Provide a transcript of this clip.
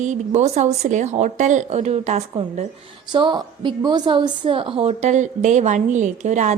ഈ big boss ഹൗസിൽ hotel ഒരു ടാസ്ക് ഉണ്ട്. So Bigg Boss house hotel day 1-ലേക്ക് ഒരു